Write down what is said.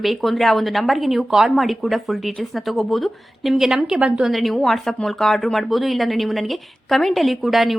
ಬೇಕು ಅಂದರೆ ಆ ಒಂದು ನಂಬರ್ಗೆ ನೀವು ಕಾಲ್ ಮಾಡಿ ಕೂಡ ಫುಲ್ ಡೀಟೇಲ್ಸ್ನ ತಗೋಬಹುದು. ನಿಮಗೆ ನಂಬಿಕೆ ಬಂತು ಅಂದರೆ ನೀವು ವಾಟ್ಸಪ್ ಮೂಲಕ ಆರ್ಡರ್ ಮಾಡ್ಬೋದು. ಇಲ್ಲಾಂದರೆ ನೀವು ನನಗೆ ಕಮೆಂಟಲ್ಲಿ ಕೂಡ ನೀವು.